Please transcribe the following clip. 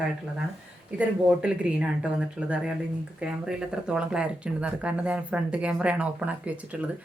ആയിട്ടുള്ളതാണ്. ഇതൊരു bottle green ആണ് കേട്ടോ വന്നിട്ടുള്ളത്. അറിയാമല്ലോ നിങ്ങൾക്ക് ക്യാമറയിൽ എത്രത്തോളം ക്ലാരിറ്റി ഉണ്ടെന്ന് അറിയാം. കാരണം ഞാൻ ഫ്രണ്ട് ക്യാമറയാണ് ഓപ്പൺ ആക്കി വെച്ചിട്ടുള്ളത്.